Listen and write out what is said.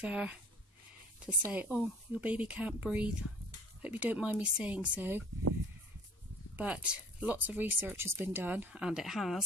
Fair to say, oh, your baby can't breathe. Hope you don't mind me saying so. But lots of research has been done, and it has.